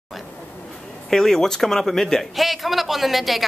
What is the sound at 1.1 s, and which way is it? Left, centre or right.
A man's voice, centre.